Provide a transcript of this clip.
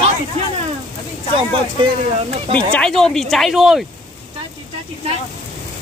Bị cháy rồi, bị cháy rồi.